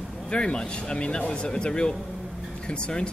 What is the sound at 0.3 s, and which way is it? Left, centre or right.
Speech, left.